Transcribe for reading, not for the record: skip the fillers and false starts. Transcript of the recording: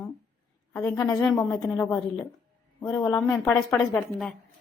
అది ఇంకా నిజమైన బొమ్మ అయితే నిలబడి ఇల్లు. ఒరే వాళ్ళ అమ్మ పడేసి పడేసి పెడుతుందే.